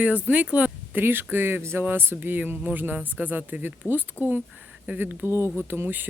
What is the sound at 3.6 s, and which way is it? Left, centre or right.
Speech, right.